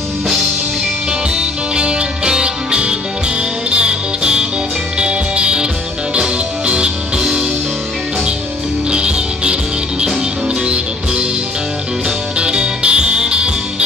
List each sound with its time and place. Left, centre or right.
1.3 s music: right
8.9 s music: centre
12.4 s music: centre